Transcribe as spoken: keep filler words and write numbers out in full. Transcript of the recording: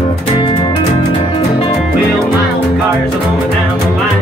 Well, my old car's a going down the line.